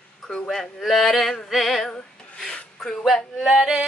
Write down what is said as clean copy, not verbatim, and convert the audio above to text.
Cruella de Vil, Cruella de.